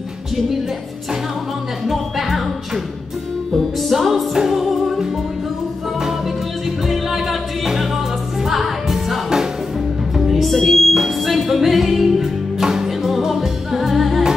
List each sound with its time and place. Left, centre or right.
1.9 s music: centre
3.5 s music: centre
6.9 s music: centre
10.4 s music: centre